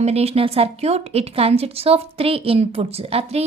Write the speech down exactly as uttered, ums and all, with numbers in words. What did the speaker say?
Combinational circuit, it consists of three inputs. ఆ three.